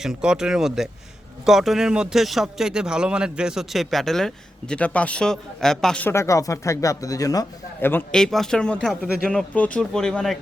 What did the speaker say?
কটনের মধ্যে সবচাইতে ভালো মানের ড্রেস হচ্ছে এই প্যাটেলের, যেটা 500 টাকা অফার থাকবে আপনাদের জন্য। এবং এই 5টার মধ্যে আপনাদের জন্য প্রচুর পরিমাণে।